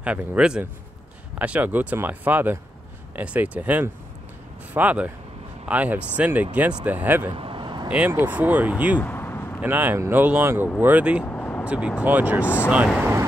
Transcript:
Having risen, I shall go to my father and say to him, Father, I have sinned against the heaven and before you, and I am no longer worthy to be called your son.